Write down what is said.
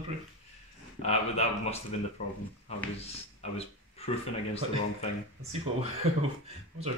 Proof. But that must have been the problem. I was proofing against the wrong thing. Let's see what was our.